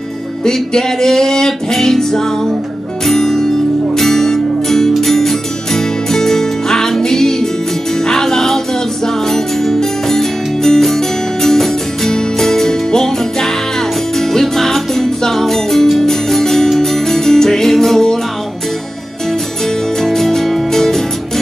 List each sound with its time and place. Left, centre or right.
0.5 s music: centre
20.0 s music: centre